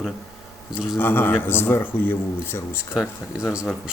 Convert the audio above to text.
Зрозуміло, як вона. Зверху є вулиця Руська. Так, і зараз зверху.